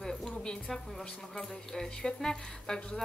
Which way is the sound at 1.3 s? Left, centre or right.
Centre.